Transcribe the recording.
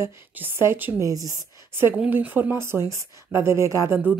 De 7 meses, segundo informações da delegada do